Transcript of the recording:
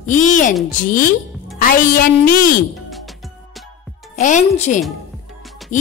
E-N-G-I-N-E. Engine.